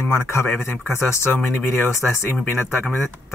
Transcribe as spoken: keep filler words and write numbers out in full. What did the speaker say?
I want to cover everything because there's so many videos that's even been a document.